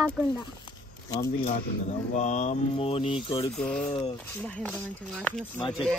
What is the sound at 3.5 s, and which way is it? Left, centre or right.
A child's voice, centre.